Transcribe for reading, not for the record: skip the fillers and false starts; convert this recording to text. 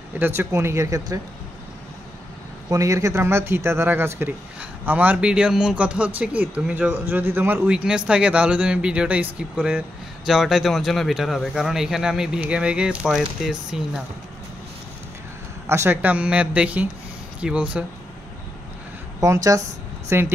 এটা হচ্ছে কণিকের ক্ষেত্রে। কণিকের ক্ষেত্রে আমরা থিতা দ্বারা কাজ করি। আমার ভিডিওর মূল কথা হচ্ছে কি, তুমি যদি তোমার উইকনেস থাকে তাহলে তুমি ভিডিওটা স্কিপ করে যাওয়াটাই তোমার জন্য বেটার হবে, কারণ এখানে আমি ভেঙে ভেঙে পড়াইতেছি না। আসো একটা ম্যাথ দেখি কি বলছে। 50 সেন্টিমিটার।